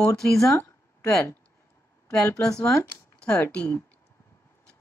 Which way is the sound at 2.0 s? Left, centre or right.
Left.